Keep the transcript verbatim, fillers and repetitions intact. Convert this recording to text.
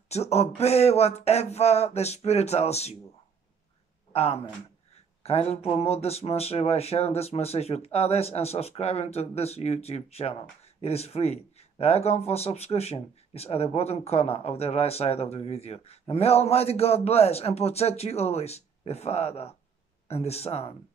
To obey whatever the Spirit tells you. Amen. Kindly promote this message by sharing this message with others and subscribing to this YouTube channel. It is free. The icon for subscription is at the bottom corner of the right side of the video. And may Almighty God bless and protect you always, the Father and the Son.